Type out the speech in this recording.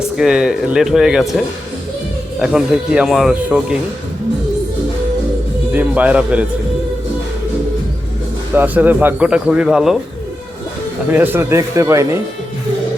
আজকে লেট হয়ে গেছে। এখন দেখি আমার শৌকিং ডিম বাইরা পেরেছে। তো আসলে ভাগ্যটা খুবই ভালো, আমি আসলে দেখতে পাইনি।